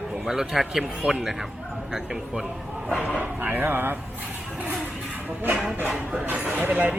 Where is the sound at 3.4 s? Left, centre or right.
Right.